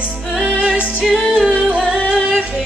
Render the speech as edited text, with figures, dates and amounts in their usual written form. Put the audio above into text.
Whispers to her.